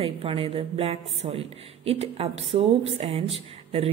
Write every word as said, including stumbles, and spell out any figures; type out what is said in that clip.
ടൈപ്പാണ് ഇത് black soil. It absorbs and.